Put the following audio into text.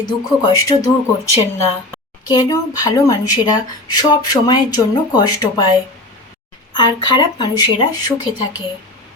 দুঃখ কষ্ট দূর করছেন না? কেন ভালো মানুষেরা সব সময়ের জন্য কষ্ট পায় আর খারাপ মানুষেরা সুখে থাকে?